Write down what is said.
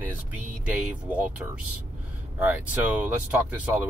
Is B. Dave Walters. All right, so let's talk this all the